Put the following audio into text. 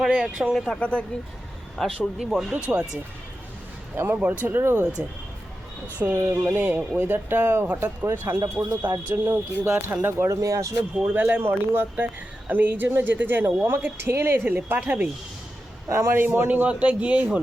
ঘরে একসঙ্গে থাকা থাকি, আর সর্দি বড্ড ছোঁয়াচে, আমার বড় ছেলেরও হয়েছে। মানে ওয়েদারটা হঠাৎ করে ঠান্ডা পড়লো তার জন্য, কিংবা ঠান্ডা গরমে আসলে ভোরবেলায় মর্নিং ওয়াকটা আমি এই জন্য যেতে চাই না, ও আমাকে ঠেলে ঠেলে পাঠাবেই। আমার এই মর্নিং ওয়াকটা গিয়েই হলো।